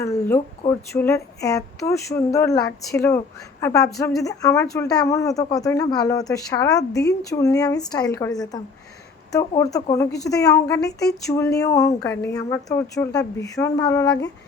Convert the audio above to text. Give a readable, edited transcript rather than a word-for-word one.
Look ওর চুলের এত সুন্দর লাগছিল। আর ভাবছিলাম যদি আমার চুলটা এমন হতো কতই না ভালো হতো, সারা দিন চুল নিয়ে আমি স্টাইল করে যেতাম। তো ওর তো কোনো কিছুতেই অহংকার নেই, তাই চুল নিয়েও অহংকার নেই। আমার তো ওর চুলটা ভীষণ ভালো লাগে।